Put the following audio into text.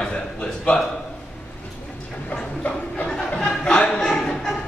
That list, but I believe.